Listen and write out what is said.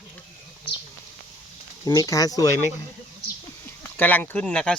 เห็นไหมคะสวยไหมคะ กำลังขึ้นนะคะ